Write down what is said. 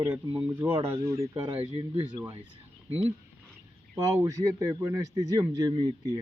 परत मग जोडाजोडी करायची आणि भिजवायचं. पाऊस येतोय पण ती झिमझिम येते.